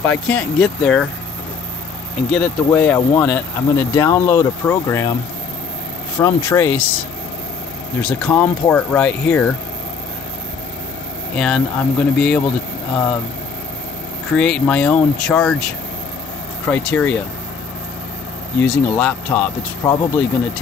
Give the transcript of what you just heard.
If I can't get there and get it the way I want it, I'm going to download a program from Trace. There's a COM port right here, and I'm going to be able to create my own charge criteria using a laptop. It's probably going to